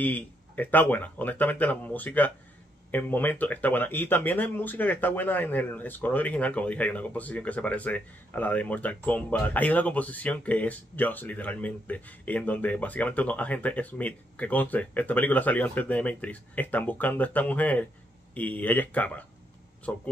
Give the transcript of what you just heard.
Y está buena. Honestamente, la música en momentos está buena. Y también hay música que está buena en el score original. Como dije, hay una composición que se parece a la de Mortal Kombat. Hay una composición que es Jaws, literalmente, en donde básicamente unos agentes Smith, que conste, esta película salió antes de Matrix, están buscando a esta mujer y ella escapa. So.